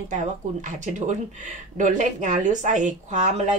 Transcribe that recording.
แปลว่าคุณอาจจะโดนเล่นงานหรือใส่ความอะไร